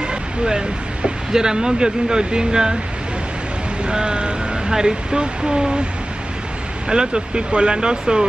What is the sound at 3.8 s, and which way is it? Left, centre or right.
Speech, right.